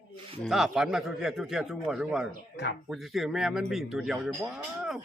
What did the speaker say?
ถ้าฝันมาทุกเที่ยทุกเที่ยทุกงวดทุกงวด ครับ กูจะซื้อแม่มันวิ่งตัวเดียวจะบ่